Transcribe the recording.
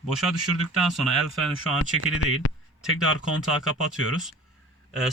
Boşa düşürdükten sonra el freni şu an çekili değil. Tekrar kontağı kapatıyoruz.